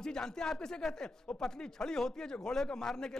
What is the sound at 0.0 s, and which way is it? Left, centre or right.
A man's voice, centre.